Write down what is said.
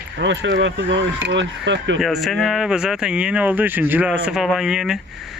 Ama şöyle baktığım zaman işte hiç fark yok. Ya senin araba zaten yeni olduğu için cilası falan yeni.